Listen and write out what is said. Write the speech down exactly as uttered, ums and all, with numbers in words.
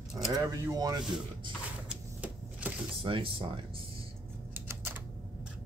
However you want to do it. This ain't science.